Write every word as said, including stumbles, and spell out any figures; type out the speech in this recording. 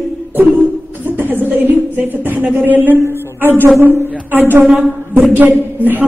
ኩሉ ክፍታሕ ዝኽእል እዩ፣ ዘይፍታሕ ነገር የለን። ኣጆኹም ኣጆና ብርጌድ።